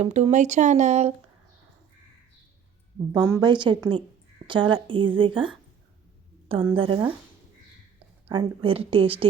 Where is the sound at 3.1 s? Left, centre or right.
Centre.